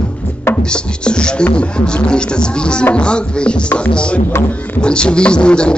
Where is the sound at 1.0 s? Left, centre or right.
Centre.